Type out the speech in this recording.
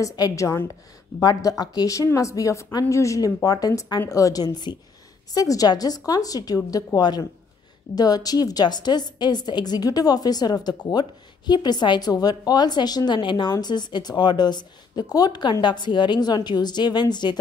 Is adjourned, but the occasion must be of unusual importance and urgency. 6 judges constitute the quorum. The Chief Justice is the executive officer of the court. He presides over all sessions and announces its orders. The court conducts hearings on Tuesday, Wednesday,